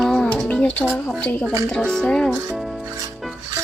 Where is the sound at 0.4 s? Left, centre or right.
Left.